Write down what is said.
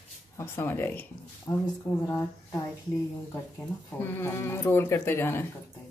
अब समझ आई। अब इसको ज़रा टाइटली यूं करके ना फोल्ड करना, रोल करते जाना है। करते।